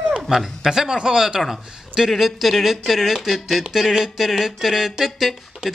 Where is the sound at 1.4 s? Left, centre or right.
Centre.